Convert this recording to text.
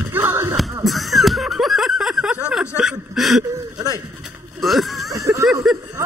ሸፍን ሸፍን። ላይ።